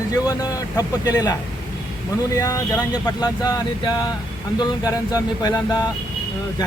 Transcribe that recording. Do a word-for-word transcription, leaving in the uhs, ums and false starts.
जीवन ठप्प केलेलं आहे. म्हणून या जरांगे पाटलांचा आणि त्या आंदोलनकाऱ्यांचा मी पहिल्यांदा अ, जाहीर.